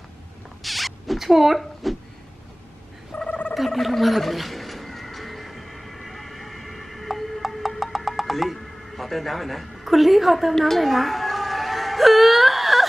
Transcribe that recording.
ชุด การเดินลงมาแบบนี้ คุณลี่ขอเติมน้ำหน่อยนะ คุณลี่ขอเติมน้ำหน่อยนะ